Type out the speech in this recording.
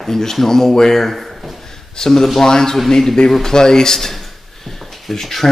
And just normal wear. Some of the blinds would need to be replaced. There's trim.